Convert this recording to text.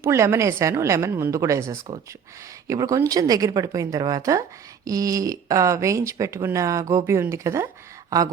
ఇప్పుడు లెమన్ వేసాను, లెమన్ ముందు కూడా వేసేసుకోవచ్చు. ఇప్పుడు కొంచెం దగ్గర పడిపోయిన తర్వాత ఈ వేయించి పెట్టుకున్న గోబీ ఉంది కదా, ఆ.